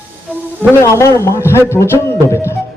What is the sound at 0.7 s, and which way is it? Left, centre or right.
A man's voice, left.